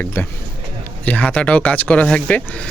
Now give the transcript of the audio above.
থাকবে, যে হাতাটাও কাজ করা থাকবে।